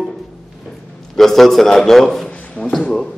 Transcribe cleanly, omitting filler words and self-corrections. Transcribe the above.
Gostou do cenário novo? Muito louco.